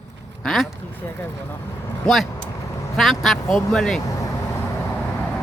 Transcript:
ฮะ ครับ ที่แช่ใกล้หัวเนาะ โอ้ย ช่างตัดผมมาเลย